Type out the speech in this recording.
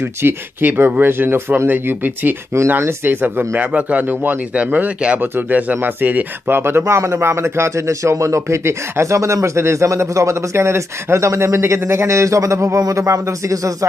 Keep it original from the UPT, United States of America, New Orleans, the murder capital, that's in my city. But the rhyme and the rhyme and the content, the show no pity. As some of the numbers that is, some of the some of the scanners, some of the niggas, the some of the rhyme, the secret.